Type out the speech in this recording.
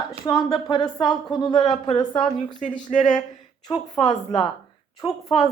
Şu anda parasal konulara, parasal yükselişlere çok fazla, çok fazla.